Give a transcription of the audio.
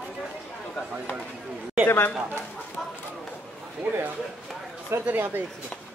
Ma'am. Sir sir यहाँ पे एक सेकंड।